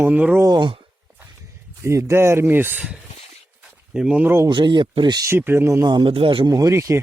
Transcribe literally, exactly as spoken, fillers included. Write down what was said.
Монро, і Дерміс. І Монро вже є прищіплено на медвежому горіхі.